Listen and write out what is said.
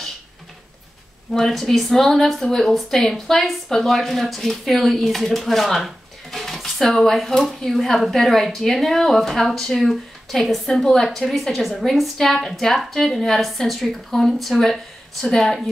I want it to be small enough so it will stay in place, but large enough to be fairly easy to put on. So I hope you have a better idea now of how to take a simple activity such as a ring stack, adapt it, and add a sensory component to it so that you